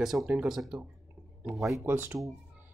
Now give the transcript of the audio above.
कैसे ऑब्टेन कर सकते हो? Y equals to.